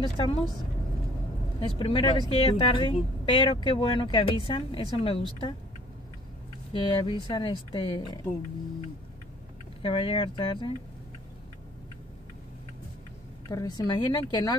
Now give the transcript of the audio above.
Estamos. Es primera vez que llega tarde, pero qué bueno que avisan, eso me gusta. Que avisan que va a llegar tarde. Porque se imaginan que no.